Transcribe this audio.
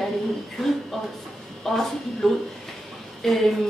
Kærlighed i kød og også i blod.